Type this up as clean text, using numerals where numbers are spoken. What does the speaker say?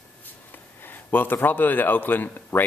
Well, if the probability that Oakland